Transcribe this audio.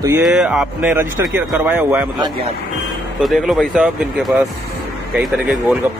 तो ये आपने रजिस्टर करवाया हुआ है मतलब? हाँ जी, हाँ। तो देख लो भाई साहब, इनके पास कई तरह के गोलगप्पे।